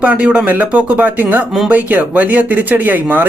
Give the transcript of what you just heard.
പാണ്ഡ്യയുടെ മെല്ലപ്പോക്ക് batting മുംബൈക്ക് വലിയ തിരിച്ചടിയായി മാറി.